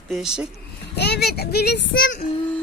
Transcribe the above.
Değişik. Evet, birisi.